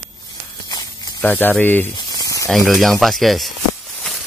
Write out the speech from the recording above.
Kita cari angle yang pas guys.